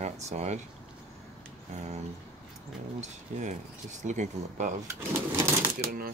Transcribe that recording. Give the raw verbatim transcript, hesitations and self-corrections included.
Outside. Um, and yeah, just looking from above, get a nice